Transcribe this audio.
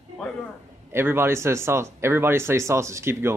Everybody says sauce. Everybody say sausage. Keep it going.